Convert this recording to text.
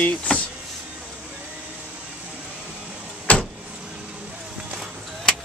Seats.